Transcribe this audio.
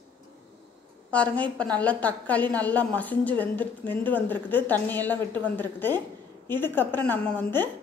பாருங்கள், இப்போ நல்லா தக்காளி நல்லா மசிஞ்சு வெந்து வந்திருக்குது, தண்ணியெல்லாம் விட்டு வந்திருக்குது. இதுக்கப்புறம் நம்ம வந்து